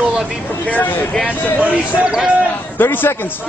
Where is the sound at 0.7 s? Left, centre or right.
Left.